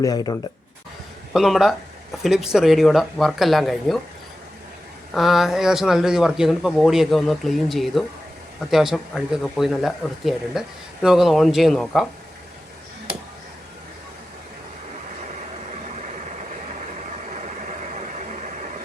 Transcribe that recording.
ആയിട്ടുണ്ട്. അപ്പം നമ്മുടെ ഫിലിപ്സ് റേഡിയോയുടെ വർക്കെല്ലാം കഴിഞ്ഞു. ഏകദേശം നല്ല രീതിയിൽ വർക്ക് ചെയ്യുന്നുണ്ട്. ഇപ്പോൾ ബോഡിയൊക്കെ ഒന്ന് ക്ലീൻ ചെയ്തു, അത്യാവശ്യം അഴുക്കൊക്കെ പോയി നല്ല വൃത്തിയായിട്ടുണ്ട്. നമുക്കൊന്ന് ഓൺ ചെയ്ത് നോക്കാം.